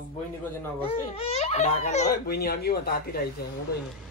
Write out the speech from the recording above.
बहिनीको चाहिँ नबस्ने ढाका नभए बहिनी अघि तातिरहेछ, हुँदैन।